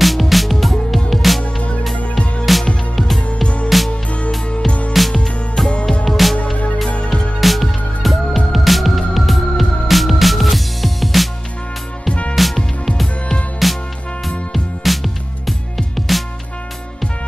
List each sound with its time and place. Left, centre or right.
0.0 s music: centre
1.4 s music: left
2.5 s music: centre
5.0 s music: centre
6.3 s music: left
7.3 s music: centre
12.1 s music: left
12.5 s music: centre
13.6 s music: centre
14.8 s music: centre
16.1 s music: centre